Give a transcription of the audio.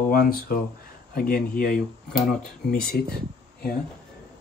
One, so again here you cannot miss it. Yeah.